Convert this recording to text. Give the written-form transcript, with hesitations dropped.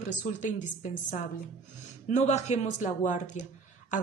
Resulta indispensable. No bajemos la guardia.